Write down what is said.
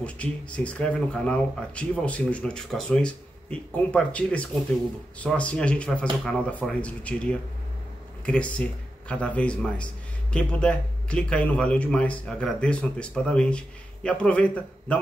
Curtir, se inscreve no canal, ativa o sino de notificações e compartilha esse conteúdo. Só assim a gente vai fazer o canal da Four Hands Luthieria crescer cada vez mais. Quem puder, clica aí no Valeu Demais, agradeço antecipadamente e aproveita, dá